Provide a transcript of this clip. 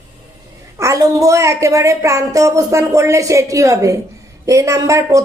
আলম্ব একেবারে প্রান্তে অবস্থান করলে সেটি হবে। এ নাম্বার।